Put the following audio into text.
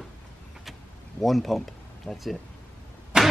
One pump. That's it.